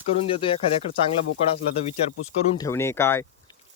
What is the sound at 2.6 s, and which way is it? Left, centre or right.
Speech, centre.